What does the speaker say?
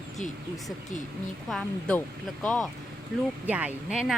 กิอุสกิมีความดกแล้วก็ลูกใหญ่แนะนำ